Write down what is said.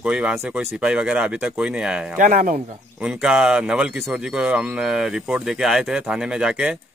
कोई वहाँ से कोई सिपाही वगैरह अभी तक कोई नहीं आया है। क्या नाम है उनका? उनका नवल किशोर जी को हम रिपोर्ट देके आए थे थाने में जाके।